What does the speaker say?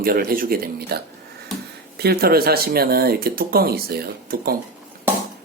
연결을 해주게 됩니다. 필터를 사시면은 이렇게 뚜껑이 있어요. 뚜껑.